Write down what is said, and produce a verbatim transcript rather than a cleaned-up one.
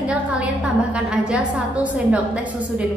Tinggal kalian tambahkan aja satu sendok teh susu dan